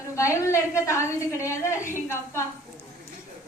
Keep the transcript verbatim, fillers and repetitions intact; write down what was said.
ஒரு பைபிள்ல இருக்க தாவீது கிடையாது, அது எங்க அப்பா.